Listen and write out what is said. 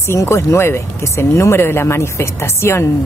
5 es 9, que es el número de la manifestación.